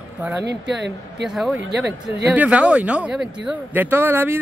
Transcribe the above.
Para mí empieza hoy, el día 22, Empieza hoy, ¿no? Día 22. De toda la vida.